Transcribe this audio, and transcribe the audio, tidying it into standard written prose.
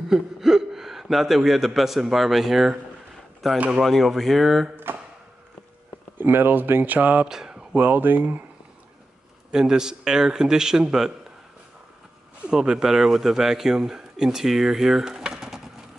Not that we have the best environment here. Dyno running over here. Metals being chopped, welding in this air condition, but a little bit better with the vacuum interior here.